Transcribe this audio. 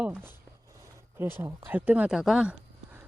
그래서 갈등하다가.